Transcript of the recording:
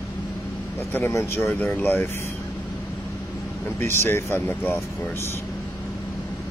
Let them enjoy their life and be safe on the golf course.